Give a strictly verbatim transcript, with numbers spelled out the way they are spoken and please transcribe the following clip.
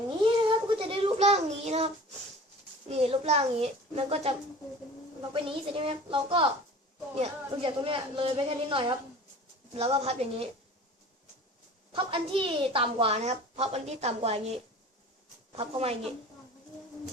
อย่างนี้นะครับก็จะได้รูปร่างอย่างนี้นะครับ นี่รูปร่างอย่างนี้ มันก็จะ เราไปนี้เสร็จใช่ไหมครับเราก็เนี่ยตรงจากตรงเนี้ยเลยไปแค่นิดหน่อยครับ แล้วก็พับอย่างนี้ พับอันที่ต่ำกว่านะครับ พับอันที่ต่ำกว่าอย่างนี้ พับเข้ามาอย่างนี้